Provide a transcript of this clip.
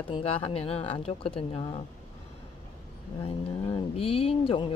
하면은 안 좋거든요. 이 아이는 미인 종류.